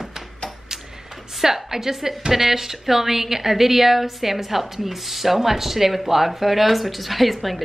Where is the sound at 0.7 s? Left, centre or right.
Centre.